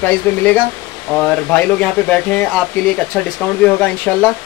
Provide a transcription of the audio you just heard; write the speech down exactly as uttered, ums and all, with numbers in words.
Price पे मिलेगा। और भाई लोग यहाँ पे बैठे हैं, आपके लिए एक अच्छा डिस्काउंट भी होगा इंशाल्लाह।